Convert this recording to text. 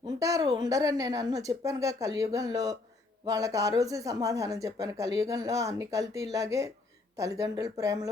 ఉంటారు, ఉండరని నేను అన్న చెప్పానుగా. కలియుగంలో వాళ్ళకి ఆ రోజే సమాధానం చెప్పాను. కలియుగంలో అన్ని కల్తీలాగే తల్లిదండ్రుల ప్రేమలు.